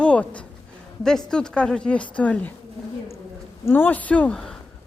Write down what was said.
От. Десь тут, кажуть, є туалет. Ну ось.